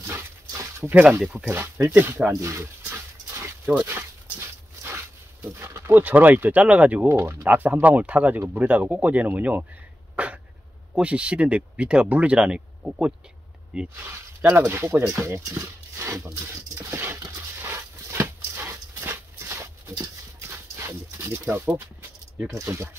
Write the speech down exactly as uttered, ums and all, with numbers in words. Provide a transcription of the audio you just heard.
부패가 안 돼, 부패가. 절대 부패가 안 돼, 이거. 저, 저 꽃 절화 있죠. 잘라가지고 낙서 한 방울 타가지고 물에다가 꽂꽂이 해놓으면요, 꽃이 시든데 밑에가 물르질 않아요. 꽃, 꽃, 이, 잘라가지고 꽂꽂이 할 때. 이렇게 해갖고, 이렇게 해갖고 이제.